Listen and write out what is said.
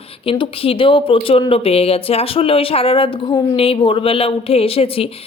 কিন্তু খিদেও প্রচণ্ড পেয়ে গেছে। আসলে ওই সারা রাত ঘুম নেই, ভোরবেলা উঠে এসেছি।